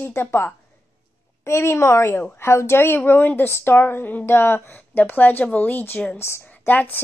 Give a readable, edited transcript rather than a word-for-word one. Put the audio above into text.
Baby Mario, how dare you ruin the Pledge of Allegiance? That's